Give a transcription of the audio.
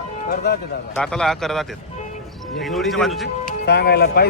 करदाते दादा. दाताला करदाते. हे जोडीच्या बाजूचे? सांगायला पाहिजे.